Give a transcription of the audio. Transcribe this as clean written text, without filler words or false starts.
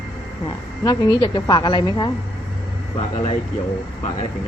ค่ะนอกจากนี้อยากจะฝากอะไรไหมคะ ฝากอะไรเกี่ยวฝากอะไรถึง